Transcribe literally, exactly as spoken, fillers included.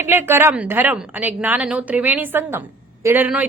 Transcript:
એટલે કરમ, ધરમ અને જ્ઞાનનો ત્રિવેણી સંગમ. ઈડરનો.